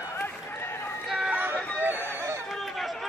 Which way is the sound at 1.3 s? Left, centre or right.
Right.